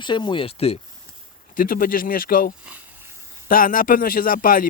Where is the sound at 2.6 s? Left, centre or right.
Centre.